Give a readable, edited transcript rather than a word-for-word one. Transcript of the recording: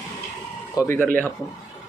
Copy कर लिया अपन।